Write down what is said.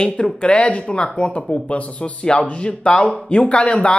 Entre o crédito na conta poupança social digital e o calendário